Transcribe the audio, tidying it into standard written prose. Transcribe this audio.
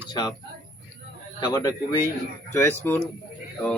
সাপ। খাবারটা খুবই চয়েসফুল এবং।